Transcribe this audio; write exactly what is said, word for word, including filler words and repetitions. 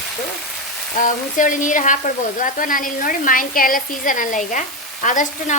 ಹುಣಸೆ ಹುಳಿ ನೀರು ಹಾಕ್ಕೊಳ್ಬೋದು. ಅಥವಾ ನಾನಿಲ್ಲಿ ನೋಡಿ, ಮಾವಿನಕಾಯಿ ಎಲ್ಲ ಸೀಸನ್ ಅಲ್ಲ ಈಗ, ಆದಷ್ಟು ನಾವು.